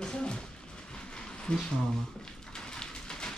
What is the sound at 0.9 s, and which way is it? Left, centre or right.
Train, left.